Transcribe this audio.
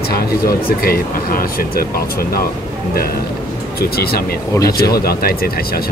插上去之后是可以把它选择保存到你的主机上面。我理解。之后只要带这台小小。